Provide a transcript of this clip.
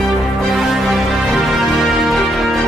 (no speech)